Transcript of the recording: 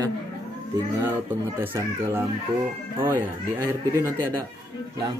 Tinggal pengetesan ke lampu. Oh ya, di akhir video nanti ada.